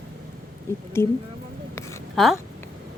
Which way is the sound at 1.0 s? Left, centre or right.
Centre.